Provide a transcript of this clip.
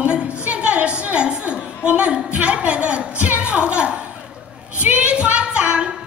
我们现在的诗人是我们台北的千红的徐团长。